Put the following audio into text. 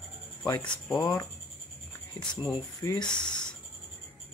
Fight Sport, Hits Movies.